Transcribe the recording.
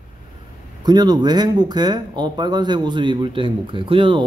그녀는 왜 행복해? 빨간색 옷을 입을 때 행복해. 그녀는.